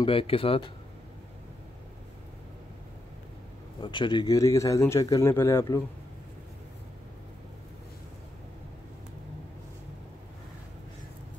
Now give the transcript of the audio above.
Bag के साथ। अच्छा जी, घेरे की साइजिंग चेक कर लें पहले आप लोग।